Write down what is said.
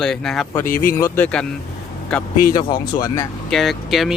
เลยนะครับ พอดีวิ่งรถด้วยกันกับพี่เจ้าของสวนเนี่ยแกมี